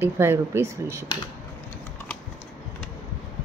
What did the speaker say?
₹5 free shipping.